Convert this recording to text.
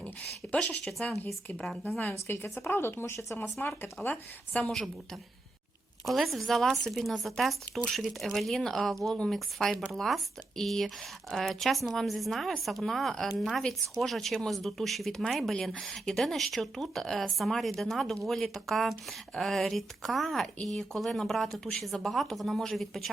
І пише, що це англійський бренд. Не знаю, наскільки це правда, тому що це мас-маркет, але все може бути. Колись взяла собі на затест туш від Eveline Volumix Fiber Last, і, чесно вам зізнаюся, вона навіть схожа чимось до туші від Maybelline. Єдине, що тут сама рідина доволі така рідка, і коли набрати туші забагато, вона може відпечатати.